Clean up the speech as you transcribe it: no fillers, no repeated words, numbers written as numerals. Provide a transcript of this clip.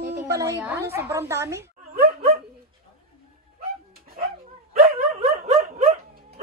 Balahibo niya, sobrang dami.